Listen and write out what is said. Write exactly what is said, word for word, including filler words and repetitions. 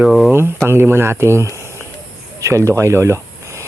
Yung panglima nating sweldo kay Lolo.